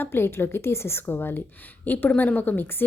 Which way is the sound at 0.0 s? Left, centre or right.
Left.